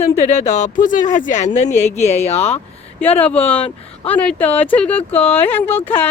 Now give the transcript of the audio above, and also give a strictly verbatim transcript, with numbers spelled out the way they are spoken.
드려도 부족하지 않는 얘기예요. 여러분, 오늘도 즐겁고 행복한.